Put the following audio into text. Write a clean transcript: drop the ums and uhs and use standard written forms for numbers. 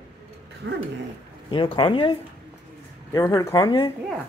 Kanye? You know Kanye? You ever heard of Kanye? Yeah.